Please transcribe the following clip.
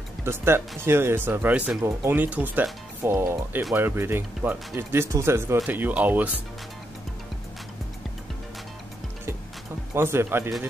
The step here is very simple, only 2 steps for 8 wire braiding, but if this 2 steps is going to take you hours. Okay. Once you have identified